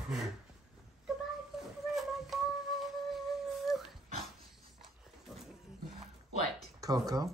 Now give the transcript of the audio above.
Goodbye forever, Marco. What? Coco.